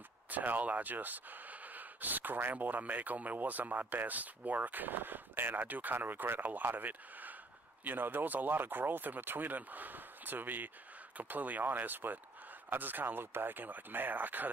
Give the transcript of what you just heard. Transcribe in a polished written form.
Tell I just scrambled to make them. It wasn't my best work, and I do kind of regret a lot of it. You know, there was a lot of growth in between them, to be completely honest, but I just kind of look back and be like, man, I could